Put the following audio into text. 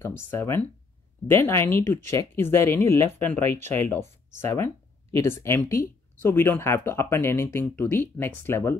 Comes 7. Then I need to check, is there any left and right child of 7? It is empty, so we don't have to append anything to the next level.